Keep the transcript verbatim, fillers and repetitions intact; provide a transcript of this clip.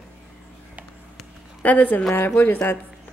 That doesn't matter. We'll just add.